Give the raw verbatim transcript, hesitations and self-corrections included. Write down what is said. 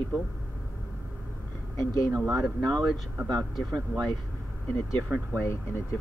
People and gain a lot of knowledge about different life in a different way, in a different.